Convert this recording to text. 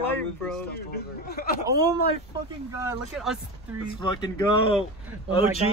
Light, bro. Oh my fucking god, look at us three. Let's fucking go. Oh OG.